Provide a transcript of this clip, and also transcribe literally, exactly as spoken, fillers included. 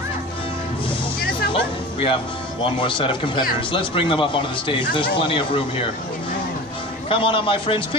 Oh, we have one more set of competitors. Let's bring them up onto the stage. There's plenty of room here. Come on up, my friends. Pick